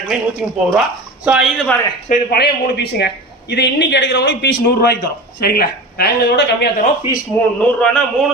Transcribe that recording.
130 ரூபா. ஸோ இது பாருங்க. ஸோ இது பழைய 3 பீஸுங்க. இது இன்னைக்கு எடுக்கிறவங்களுக்கு பீஸ் 100 ரூபாய்க்கு தரும். சரிங்களா? வாங்கினதோட கம்மியாக தரும். பீஸ் 100 ரூபான்னா 3.